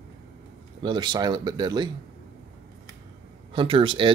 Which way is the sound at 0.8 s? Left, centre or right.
Centre.